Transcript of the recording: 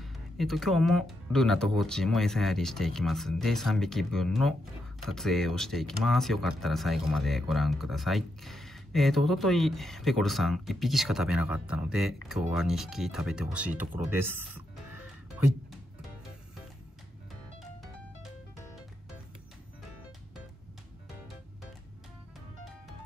今日もルーナとホーチーも餌やりしていきますんで、3匹分の撮影をしていきます。よかったら最後までご覧ください。おとといペコルさん1匹しか食べなかったので、今日は2匹食べてほしいところです。はい。